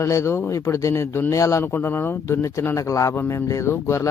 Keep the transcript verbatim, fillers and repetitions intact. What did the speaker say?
లేదు. ఇప్పుడు దీన్ని దున్నేయాలనుకుంటున్నాను. దున్నిచ్చిన నాకు లాభం ఏం లేదు. గొర్రెల.